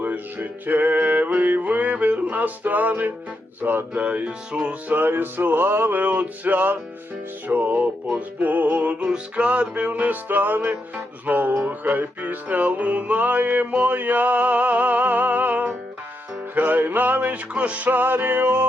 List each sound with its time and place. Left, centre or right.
0.0 s music: right
4.9 s music: right
5.9 s music: right